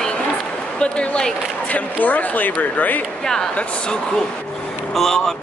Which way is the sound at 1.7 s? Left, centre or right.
Left.